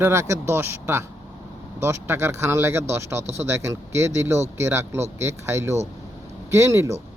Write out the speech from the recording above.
রাখে 10টা, 10 টাকার খানা লাগে 10টা। অথচ দেখেন কে দিল, কে রাখলো, কে খাইলো, কে নিল।